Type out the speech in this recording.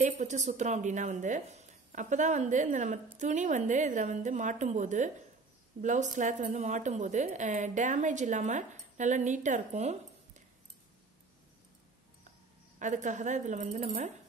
Tape வச்சு சுற்றுறோம் அப்படின்னா வந்து அப்போ தான் வந்து இந்த நம்ம துணி வந்து இதில் வந்து மாட்டும்போது, ப்ளவுஸ் கிளாத் வந்து மாட்டும்போது டேமேஜ் இல்லாமல் நல்லா நீட்டாக இருக்கும். அதுக்காக தான் இதில் வந்து நம்ம